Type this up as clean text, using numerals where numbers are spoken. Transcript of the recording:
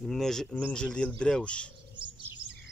المنجل ديال الدراوش.